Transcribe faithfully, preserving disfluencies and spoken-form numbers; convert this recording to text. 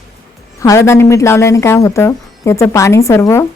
हळद आणि मीठ लावल्याने काय होतं, याचं पाणी सर्व.